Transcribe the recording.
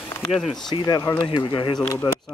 You guys even see that hardly? Here we go. Here's a little better.